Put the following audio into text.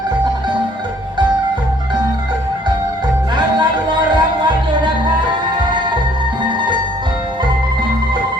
นางรำรอรางวัลอยู่นะครับ